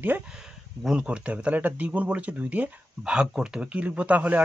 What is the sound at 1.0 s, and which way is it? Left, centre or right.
Speech, centre.